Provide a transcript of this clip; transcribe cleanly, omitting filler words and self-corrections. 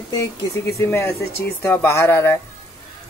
किसी किसी में ऐसे चीज़ थोड़ा बाहर आ रहा है।